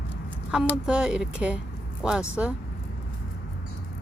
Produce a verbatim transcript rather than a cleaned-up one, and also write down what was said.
한 번 더 이렇게 꽈서.